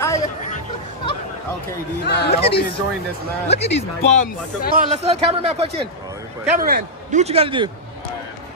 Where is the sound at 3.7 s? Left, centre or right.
Left.